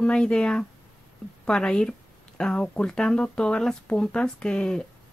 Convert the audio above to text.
Una idea para ir ocultando todas las puntas que